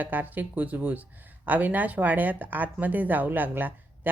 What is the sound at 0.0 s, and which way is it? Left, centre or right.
Speech, right.